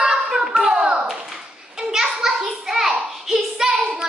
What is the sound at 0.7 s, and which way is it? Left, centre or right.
Clapping, right.